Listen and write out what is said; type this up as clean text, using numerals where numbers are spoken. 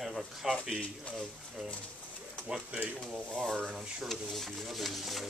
Have a copy of what they all are, and I'm sure there will be others.